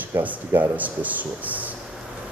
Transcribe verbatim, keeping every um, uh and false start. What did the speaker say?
Castigar as pessoas.